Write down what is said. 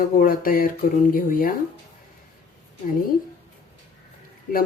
गोळा तयार करून घेऊया आणि.